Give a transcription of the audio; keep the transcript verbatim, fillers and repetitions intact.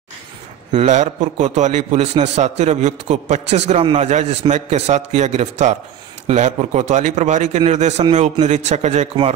लहरपुर कोतवाली पुलिस ने शातिर अभियुक्त को पच्चीस ग्राम नाजायज स्मैक के साथ किया गिरफ्तार। लहरपुर कोतवाली प्रभारी के निर्देशन में उप निरीक्षक अजय कुमार।